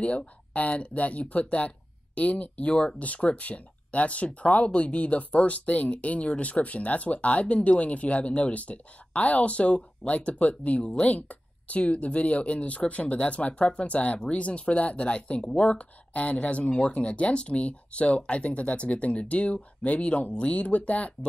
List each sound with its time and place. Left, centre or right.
0.0 s speech: left